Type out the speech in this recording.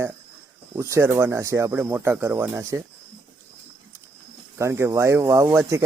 ઉછેરવાના છે, આપણે મોટા કરવાના છે, કારણ કે વાવવાથી.